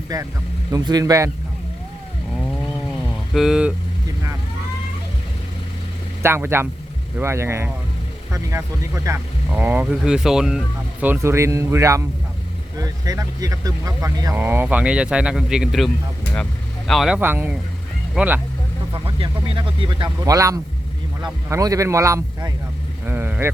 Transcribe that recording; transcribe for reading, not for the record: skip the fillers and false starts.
แบนด์ครับ หนุ่มสุรินทร์แบนด์ ครับ อ๋อคือ ทีมงาน จ้างประจำหรือว่ายังไง ก็ถ้ามีงานโซนนี้ก็จ้าง อ๋อคือโซน ครับ โซนสุรินทร์บุรีรัมย์ ครับคือใช้นักดนตรีกระตึมครับฝั่งนี้ครับ อ๋อฝั่งนี้จะใช้นักดนตรีกันตรึม ครับ นะครับอ๋อแล้วฝั่งโน้นล่ะ ฝั่งขอนแก่นก็มีนักดนตรีประจำรถ หมอล มีหมอลำ ำทางโน้นจะเป็นหมอลำ ใช่ครับ เออเรียก